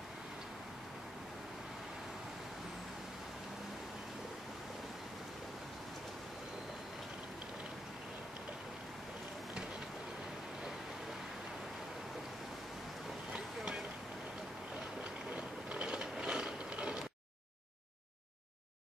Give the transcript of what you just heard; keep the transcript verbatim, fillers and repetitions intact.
Where are you going?